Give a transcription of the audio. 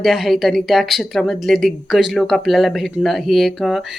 आहेत आणि त्या क्षेत्रामधले दिग्गज लोक आपल्याला भेटणं ही एक.